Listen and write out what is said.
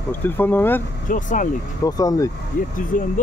Xo'sh, telefon nomer? 90lik. 90lik. 711.